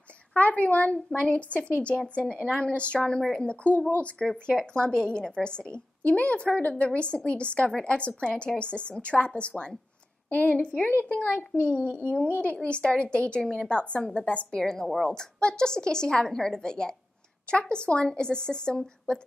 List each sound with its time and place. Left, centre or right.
0.3 s a woman's voice: left
0.9 s a woman's voice: centre
11.8 s a woman's voice: right
12.6 s a woman's voice: left
14.6 s a woman's voice: centre
15.0 s a woman's voice: centre